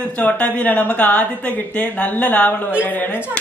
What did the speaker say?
ചോട്ടാ ഭീമാണ് നമുക്ക് ആദ്യത്തെ കിട്ടിയ നല്ല ലാഭമുള്ള പരിപാടിയാണ്.